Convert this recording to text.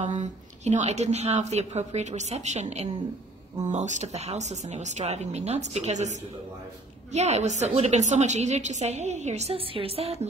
You know, I didn't have the appropriate reception in most of the houses, and it was driving me nuts because it's, yeah, it would have been so much easier to say, hey, here's this, here's that, and